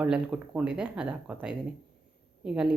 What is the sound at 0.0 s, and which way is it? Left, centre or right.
Speech, centre.